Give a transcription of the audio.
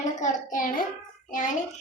കിടക്കുകയാണ്. ഞാൻ.